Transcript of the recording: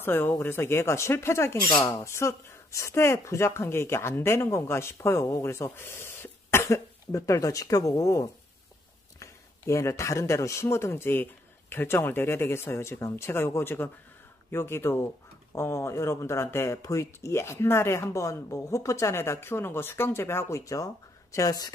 그래서 얘가 실패작인가 수대 부작한 게 이게 안 되는 건가 싶어요. 그래서 몇 달 더 지켜보고 얘를 다른 데로 심으든지 결정을 내려야 되겠어요. 지금 제가 요거 지금 여기도 여러분들한테 옛날에 한번 뭐 호프잔에다 키우는 거 수경재배 하고 있죠. 제가.